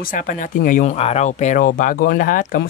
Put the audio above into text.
Usapan natin ngayong araw. Pero bago ang lahat, kamusta?